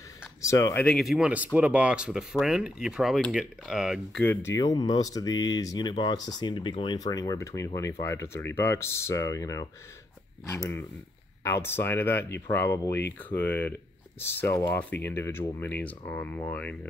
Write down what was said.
So I think if you want to split a box with a friend, you probably can get a good deal. Most of these unit boxes seem to be going for anywhere between 25 to 30 bucks. So, you know, even outside of that, you probably could sell off the individual minis online.